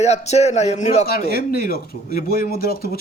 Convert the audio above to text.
যাচ্ছে না এমনি রক্ত? এমনি রক্ত, এই বইয়ের মধ্যে রক্ত।